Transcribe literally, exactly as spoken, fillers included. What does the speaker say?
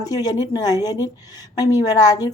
ที่ยายนิดเหนื่อยยายนิดไม่มีเวลานิด